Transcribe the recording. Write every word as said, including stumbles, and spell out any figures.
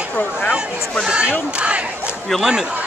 Throw it out and spread the field, you're limited.